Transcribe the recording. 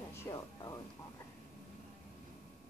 Show L and R.